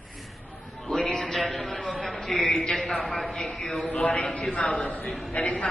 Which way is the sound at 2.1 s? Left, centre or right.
Centre.